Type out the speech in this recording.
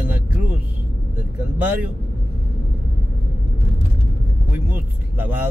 En la cruz del Calvario fuimos lavados.